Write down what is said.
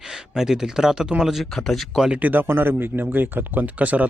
माहिती देईल. तर आता तुम्हाला जी खताची क्वालिटी दाखवणार आहे मी, नेमकं हे खत कोणतं कसं राहतं.